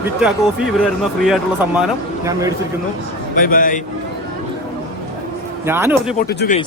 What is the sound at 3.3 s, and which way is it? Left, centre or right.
Speech, left.